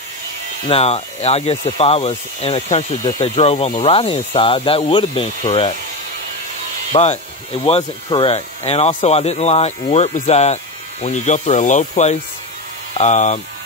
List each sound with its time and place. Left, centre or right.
0.7 s speech: centre
6.9 s speech: centre